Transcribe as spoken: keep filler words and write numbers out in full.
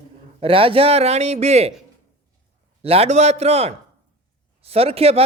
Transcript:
રાજા રાણી બે, લાડવા ત્રણ, સરખે.